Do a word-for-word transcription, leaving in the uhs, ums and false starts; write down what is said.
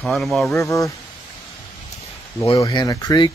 Conemaugh River, Loyalhanna Creek.